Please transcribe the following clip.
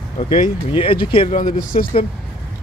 Okay? When you're educated under the system,